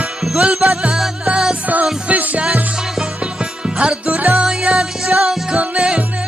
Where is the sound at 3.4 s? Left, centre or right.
Centre.